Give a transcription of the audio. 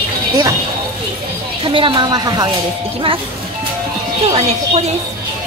ではカメラマンは母親です。行きます。今日はね、ここです。